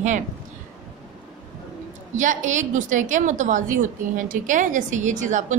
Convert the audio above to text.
हैं या एक दूसरे के मुतवाज़ी होती हैं, ठीक है। जैसे ये चीज़ आपको।